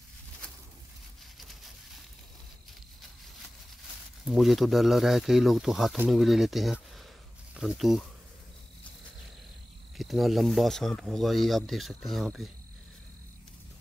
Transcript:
मुझे तो डर लग रहा है, कई लोग तो हाथों में भी ले लेते हैं, परंतु कितना लंबा सांप होगा ये आप देख सकते हैं यहाँ पे।